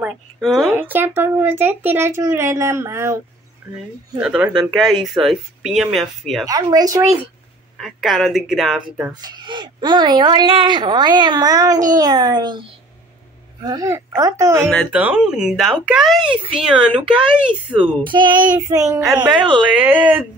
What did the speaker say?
Mãe, daqui a pouco você tira a jura na mão. É. Ela tá perguntando o que é isso, ó. Espinha, minha filha. A cara de grávida. Mãe, olha a mão de Anne. Ana é tão linda. O que é isso, Anne? O que é isso? Que é isso, Anne? É beleza.